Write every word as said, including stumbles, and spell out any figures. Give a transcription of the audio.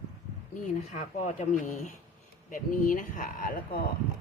นี่นะคะก็จะมี แบบนี้นะคะ แล้วก็